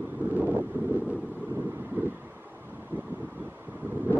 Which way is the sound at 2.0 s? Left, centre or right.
Right.